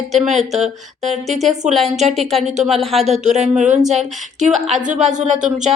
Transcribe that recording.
मिळतं, तर तिथे फुलांच्या ठिकाणी तुम्हाला हा धतुरा मिळून जाईल किंवा आजूबाजूला तुमच्या.